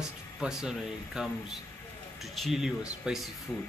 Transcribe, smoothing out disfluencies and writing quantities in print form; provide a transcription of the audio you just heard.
Person when it comes to chili or spicy food.